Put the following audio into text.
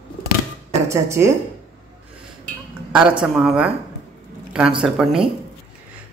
அரைச்சாச்சு. அரைச்ச மாவை ட்ரான்ஸ்ஃபர் பண்ணி.